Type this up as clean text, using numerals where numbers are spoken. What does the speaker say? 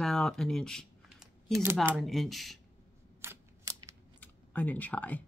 About an inch. He's about an inch high.